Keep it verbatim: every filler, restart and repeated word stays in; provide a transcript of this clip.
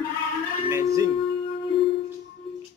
Amazing.